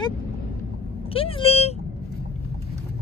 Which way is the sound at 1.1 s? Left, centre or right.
Centre.